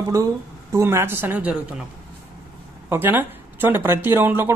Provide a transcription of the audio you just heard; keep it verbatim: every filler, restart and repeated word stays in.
ఇప్పుడు two matches అనేవి జరుగుతున్నప్పుడు, ఓకేనా? చూడండి, ప్రతి రౌండ్లో కూడా.